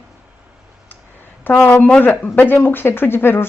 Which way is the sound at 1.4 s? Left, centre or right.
Left.